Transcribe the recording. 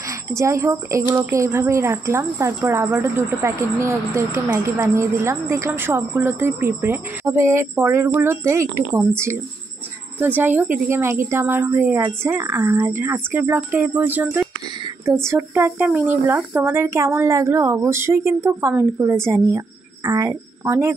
যাই হোক, এগুলোকে এইভাবেই রাখলাম। তারপর আবারও দুটো প্যাকেট নিয়ে ওদেরকে ম্যাগি বানিয়ে দিলাম। দেখলাম সবগুলোতেই পিঁপড়ে, তবে পরেরগুলোতে একটু কম ছিল। তো যাই হোক, এদিকে ম্যাগিটা আমার হয়ে গেছে। আর আজকের ব্লগটা এই পর্যন্ত। তো ছোট্ট একটা মিনি ব্লগ, তোমাদের কেমন লাগলো অবশ্যই কিন্তু কমেন্ট করে জানিও। আর অনেক।